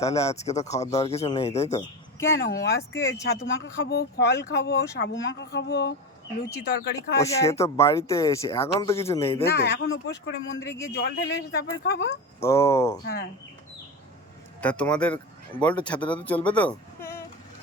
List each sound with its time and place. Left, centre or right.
0.0 s speech: centre
0.3 s speech: left
2.1 s speech: centre
3.2 s speech: left
7.2 s speech: centre
9.6 s speech: left
12.4 s speech: centre
14.6 s speech: centre